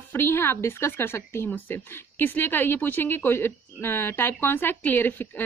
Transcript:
Free हैं, आप discuss कर सकती हैं मुझसे। किस लिए ये पूछेंगे, टाइप कौन सा है,